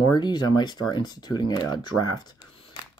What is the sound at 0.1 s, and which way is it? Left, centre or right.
Speech, centre.